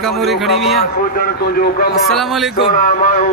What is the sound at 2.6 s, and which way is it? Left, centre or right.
Speech, left.